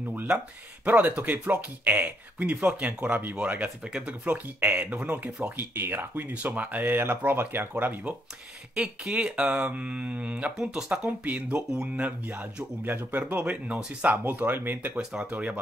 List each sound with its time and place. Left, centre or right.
0.0 s a sound: right
0.8 s speech: right
8.7 s speech: centre
11.1 s speech: right
15.0 s speech: centre